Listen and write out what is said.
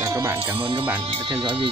Chào các bạn, cảm ơn các bạn đã theo dõi video.